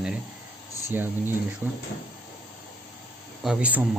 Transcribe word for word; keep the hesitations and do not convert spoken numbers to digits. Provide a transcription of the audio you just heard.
Siyah, bu neymiş bu? Avison.